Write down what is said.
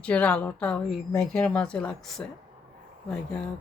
সূর্যের আলোটা ওই মেঘের মাঝে লাগছে, লাগা।